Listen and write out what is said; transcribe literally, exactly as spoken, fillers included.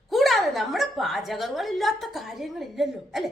കൂടാതെ നമ്മുടെ പാചകങ്ങളില്ലാത്ത കാര്യങ്ങളില്ലല്ലോ, അല്ലെ?